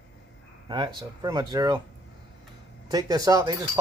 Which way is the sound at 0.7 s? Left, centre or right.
Centre.